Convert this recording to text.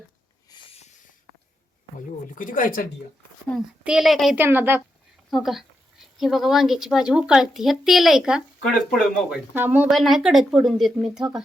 अयो, किती काय चालली या? तेल आहे काही त्यांना दाख. हो का, हे बघा, वांग्याची भाजी उकळती. ह्यात तेल आहे का? कडक पडल मोबाईल. हा, मोबाईल नाही कडत पडून देत मी. हो का.